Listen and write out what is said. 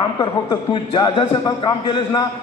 काम कर फक्त. तू ज्या ज्या शेतात काम केलेस ना.